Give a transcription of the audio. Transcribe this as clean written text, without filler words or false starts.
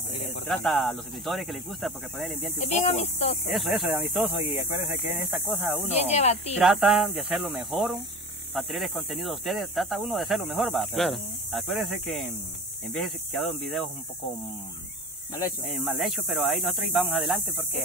Trata a los escritores que les gusta porque pone el ambiente un Es bien poco. Amistoso. Eso, es amistoso, y acuérdense que en esta cosa uno trata de hacerlo mejor, para traerles contenido a ustedes, trata uno de hacerlo mejor, va. Pero claro. Acuérdense que en vez de quedaron videos un poco mal hecho, pero ahí nosotros vamos adelante porque.